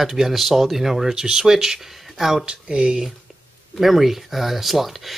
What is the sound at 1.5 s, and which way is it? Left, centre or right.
Speech, centre.